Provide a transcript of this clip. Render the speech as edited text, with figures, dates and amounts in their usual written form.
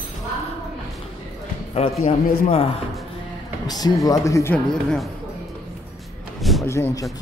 Ela tem a mesma... o símbolo lá do Rio de Janeiro, né? Ó, gente, aqui.